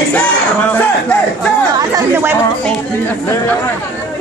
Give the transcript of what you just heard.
No, I told him to wait with the family.